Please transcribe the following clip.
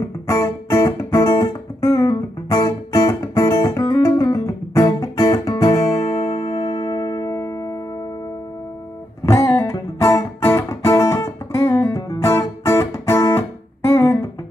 (no speech)